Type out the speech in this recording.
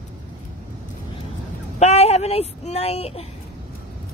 Bye. Have a nice night.